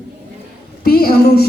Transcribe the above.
P. Anusha.